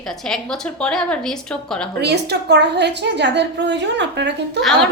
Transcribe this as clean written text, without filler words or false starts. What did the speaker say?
ঠিক আছে, এক বছর পরে আবার রিস্টক করা হলো। রিস্টক করা হয়েছে, যাদের প্রয়োজন আপনারা কিন্তু আমার।